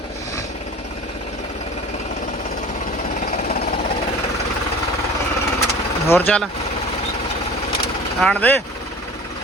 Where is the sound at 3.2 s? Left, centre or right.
Left.